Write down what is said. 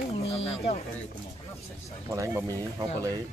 มีเจ้า ป้อแรงบ่มี เฮาก็เลย